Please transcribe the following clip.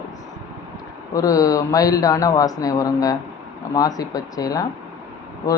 ஒரு மைல்டான வாசனை வருங்க மாசி பச்சையெல்லாம். ஒரு.